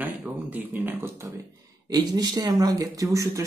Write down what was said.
এবং দিক নির্ণয় করতে হবে। এই জিনিসটাই আমরা আগে ত্রিভুজ সূত্রের।